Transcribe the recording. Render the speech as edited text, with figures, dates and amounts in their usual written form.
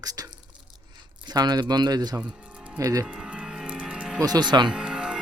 Sound বন্ধ, এই যে সাউন্ড, এই যে প্রচুর সাউন্ড।